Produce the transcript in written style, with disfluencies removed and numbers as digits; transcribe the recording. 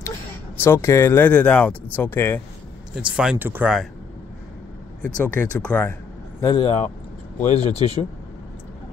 It's okay, let it out. It's okay. It's fine to cry. It's okay to cry. Let it out. Where's your tissue?